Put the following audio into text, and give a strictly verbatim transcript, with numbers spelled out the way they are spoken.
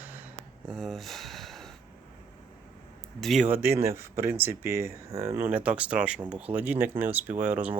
Е, Дві години, в принципі, е, ну, не так страшно, бо холодильник не успіває розморозити.